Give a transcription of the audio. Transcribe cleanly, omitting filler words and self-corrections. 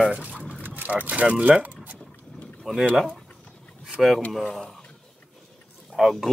À Kremlin. On est là, ferme agro.